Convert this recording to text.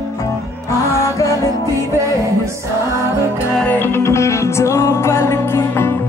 हाँ गलती बेहिसाब करे जो पल की।